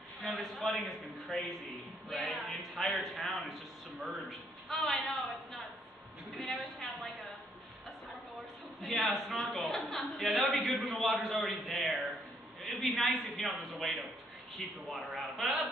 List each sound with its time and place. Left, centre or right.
0.2 s a man's voice: centre
8.8 s a man's voice: centre
9.3 s a woman's voice: left
9.6 s a man's voice: centre